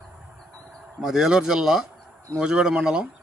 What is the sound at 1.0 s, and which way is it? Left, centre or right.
Speech, centre.